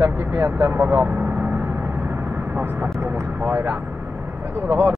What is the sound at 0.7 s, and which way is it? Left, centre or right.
Speech, right.